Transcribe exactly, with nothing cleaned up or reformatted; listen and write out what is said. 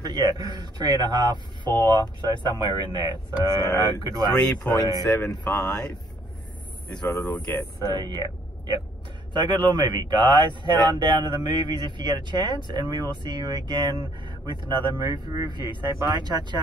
But yeah, three and a half, four, so somewhere in there. So, uh, good one. three point seven five is what it'll get. So yeah, yep. So good little movie, guys. Head Yeah. on down to the movies if you get a chance, and we will see you again with another movie review. Say bye, Cha-Cha.